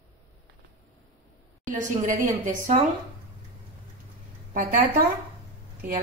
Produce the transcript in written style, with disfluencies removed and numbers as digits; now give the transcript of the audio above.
Los ingredientes son patata, que ya